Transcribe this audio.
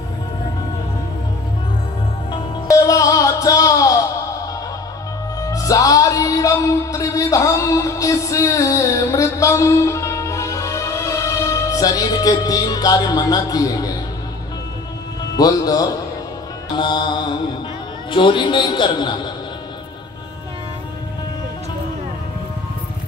वाचा शारीरम त्रिविधम स्मृतम। शरीर के तीन कार्य मना किए गए। बोल दो, चोरी नहीं करना।